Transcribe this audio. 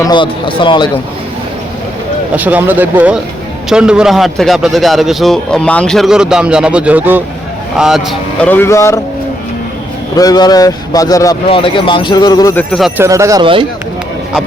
ধন্যবাদ, আসসালামু আলাইকুম। দর্শক, আমরা দেখব চণ্ডীমুড়া হাট থেকে আপনাদেরকে আরো কিছু মাংসের গরুর দাম জানাবো। যেহেতু আজ রবিবারে বাজারে আপনারা অনেকে মাংসের গরুগুলো দেখতে চাচ্ছেন। এটা কার ভাই?